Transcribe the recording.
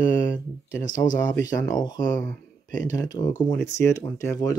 Dennis Tauser habe ich dann auch per Internet kommuniziert und der wollte